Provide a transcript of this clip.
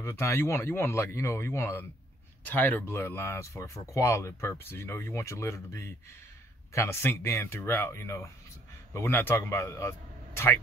The time you want like, you know, you want a tighter bloodlines for quality purposes. You know, you want your litter to be kind of synced in throughout, you know. But we're not talking about a tight.